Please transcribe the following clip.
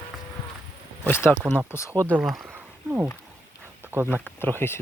Ось так вона посходила. Ну, так одна трохи.